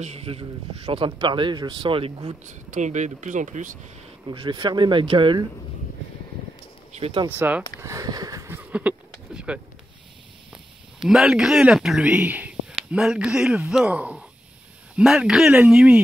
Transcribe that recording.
Je suis en train de parler, je sens les gouttes tomber de plus en plus. Donc je vais fermer ma gueule. Je vais éteindre ça. Je suis prêt. Malgré la pluie, malgré le vent, malgré la nuit.